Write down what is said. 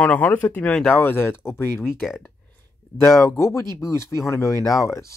$150 million at its opening weekend. The global debut is $300 million.